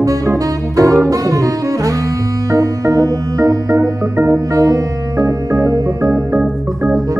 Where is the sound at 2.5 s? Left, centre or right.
Right.